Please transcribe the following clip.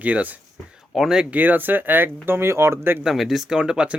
ঘের আছে, অনেক ঘের আছে, একদমই অর্ধেক দামে ডিসকাউন্টে পাচ্ছেন।